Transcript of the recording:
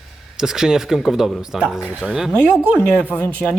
Te skrzynie w Kymco w dobrym stanie zazwyczaj, nie? No i ogólnie powiem Ci, ja